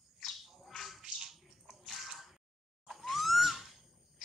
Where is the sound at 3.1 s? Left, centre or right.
Centre.